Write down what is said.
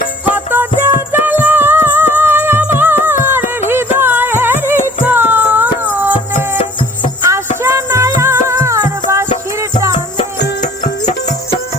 কত যে জ্বালায় আমার হৃদয়ের কোণে, আসে না আর বাঁশির টানে।